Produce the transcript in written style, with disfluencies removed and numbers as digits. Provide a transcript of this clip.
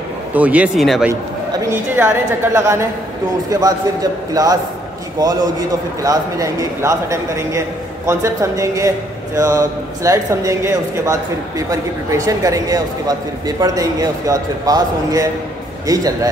तो ये सीन है भाई। अभी नीचे जा रहे हैं चक्कर लगाने, तो उसके बाद फिर जब क्लास की कॉल होगी तो फिर क्लास में जाएंगे, क्लास अटेंड करेंगे, कॉन्सेप्ट समझेंगे, स्लाइड समझेंगे, उसके बाद फिर पेपर की प्रिपरेशन करेंगे, उसके बाद फिर पेपर देंगे, उसके बाद फिर पास होंगे। यही चल रहा है।